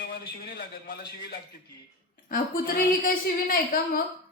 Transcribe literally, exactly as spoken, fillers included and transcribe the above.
मला शिवी नाही लागत, मला शिवी लागते ती. अ, कुत्री ही काही शिवी नाही का मग?